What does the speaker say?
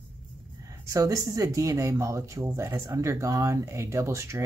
So this is a DNA molecule that has undergone a double-strand